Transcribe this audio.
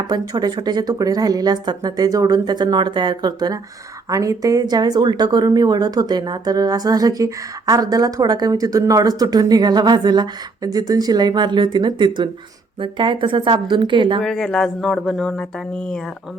आपण छोटे छोटे जे तुकडे राहिलेले असतात ना, ते जोडून त्याचं नॉट तयार करतो ना. आणि ते ज्यावेळेस उलटं करून मी वडत होते ना, तर असं झालं की अर्ध्याला थोडा कमी तिथून नॉडच तुटून निघाला बाजूला, जिथून शिलाई मारली होती ना तिथून. मग काय तसंच आपदून केला. वेळ गेला आज नॉट बनवण्यात आणि.